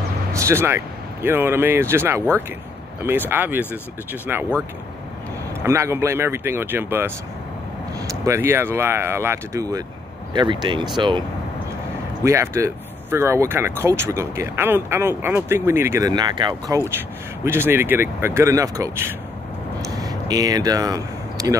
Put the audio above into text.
It's just not, you know what I mean? It's just not working. I mean, it's obvious it's just not working. I'm not going to blame everything on Jim Buss, but he has a lot to do with everything. So we have to figure out what kind of coach we're going to get. I don't think we need to get a knockout coach. We just need to get a good enough coach. And, you know,